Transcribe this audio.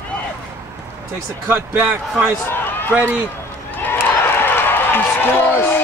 Takes a cut back, finds Freddie. He scores.